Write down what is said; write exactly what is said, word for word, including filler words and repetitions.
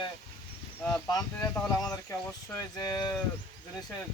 বানাতে যাই তাহলে আমাদেরকে অবশ্যই যে জিনিসের।